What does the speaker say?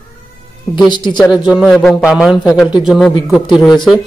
Guest টিচারের জন্য এবং পার্মানেন্ট ফ্যাকাল্টির জন্য বিজ্ঞপ্তি রয়েছে।